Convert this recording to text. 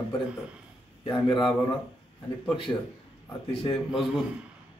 पर्यंत हे आम्ही राबवणार आणि पक्ष अतिशय मजबूत.